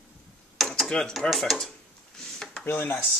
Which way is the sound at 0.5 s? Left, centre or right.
Centre.